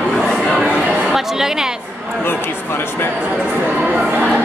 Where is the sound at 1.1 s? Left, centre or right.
Centre.